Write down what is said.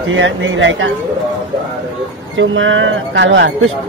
Dia nilai, Kak. Cuma kalau habis.